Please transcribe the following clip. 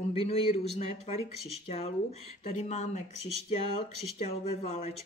Kombinuji různé tvary křišťálů. Tady máme křišťál, křišťálové válečky.